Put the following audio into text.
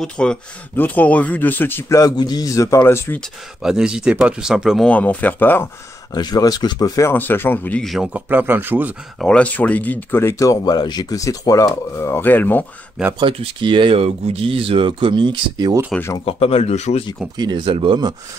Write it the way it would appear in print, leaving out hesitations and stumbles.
D'autres revues de ce type-là, goodies par la suite, bah, n'hésitez pas tout simplement à m'en faire part. Je verrai ce que je peux faire, hein, sachant que je vous dis que j'ai encore plein plein de choses. Alors là, sur les guides collector, voilà, j'ai que ces trois-là réellement. Mais après, tout ce qui est goodies, comics et autres, j'ai encore pas mal de choses, y compris les albums.